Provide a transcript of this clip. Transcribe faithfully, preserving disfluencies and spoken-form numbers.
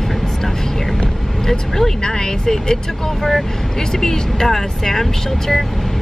Different stuff here. It's really nice. It, it took over, there used to be uh, Sam's Shelter.